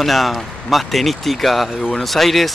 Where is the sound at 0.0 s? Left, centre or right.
Centre.